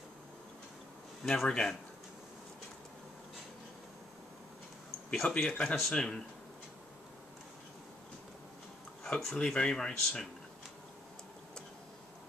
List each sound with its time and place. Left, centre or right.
1.2 s speech: centre
5.1 s speech: centre
9.0 s speech: centre